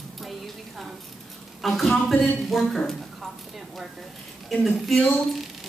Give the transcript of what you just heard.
May you become a confident worker a confident worker in the field.